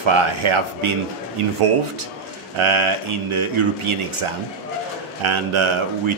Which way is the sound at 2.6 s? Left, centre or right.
Right.